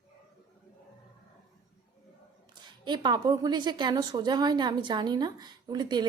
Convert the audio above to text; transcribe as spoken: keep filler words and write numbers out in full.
এই পাঁপড়গুলি যে কেন সোজা হয় না আমি জানি না, এগুলি তেলে।